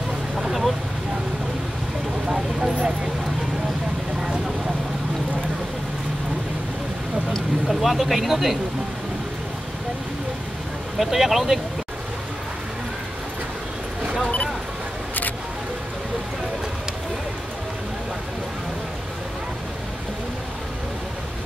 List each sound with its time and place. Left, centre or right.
0.4 s vehicle: centre
2.2 s vehicle: right
7.6 s speech: centre
11.0 s speech: centre